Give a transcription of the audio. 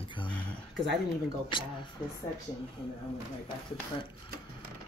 Because I didn't even go past this section, and then I went right back to the front.